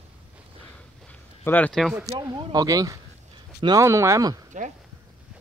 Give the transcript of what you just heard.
Galera, tem Isso aqui é um muro. Alguém? Não, não é, mano. É?